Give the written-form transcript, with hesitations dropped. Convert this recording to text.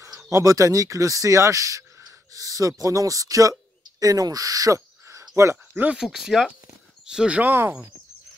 En botanique, le CH se prononce que et non che. Voilà, le fuchsia, ce genre.